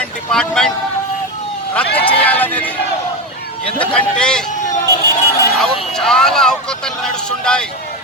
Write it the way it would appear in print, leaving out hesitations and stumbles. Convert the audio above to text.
Department రద్దు చేయాలనేది. ఎందుకంటే చాలా అవకతలు నడుస్తున్నాయి.